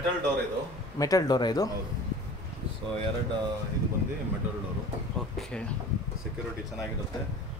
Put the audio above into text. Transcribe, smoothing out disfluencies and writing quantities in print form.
Metal door ಇದು. Metal door ಇದು? ಹೌದು. ಸೊ ಎರಡು ಇದು ಬಂದು metal door. Okay. Security ಚೆನ್ನಾಗಿರುತ್ತೆ.